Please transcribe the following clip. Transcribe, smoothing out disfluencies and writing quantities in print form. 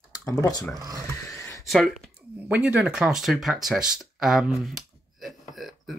on the bottom there. So when you're doing a class 2 pat test,